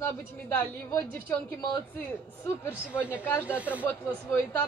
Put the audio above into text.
Быть медаль. И вот девчонки молодцы, супер сегодня, каждая отработала свой этап.